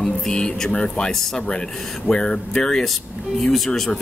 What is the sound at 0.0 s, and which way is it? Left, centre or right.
Speech, centre.